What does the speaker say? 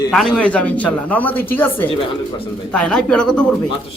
Running হয়ে যাবে ইনশাল্লাহ। নর্মালি ঠিক আছে? জি ভাই, 100% ভাই। তাই না? পেয়ারা কত পড়বে? মাত্র।